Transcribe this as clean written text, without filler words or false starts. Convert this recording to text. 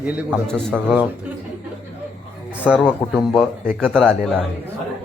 आमचं सगळं सर्व कुटुंब एकत्र आलेलं आहे.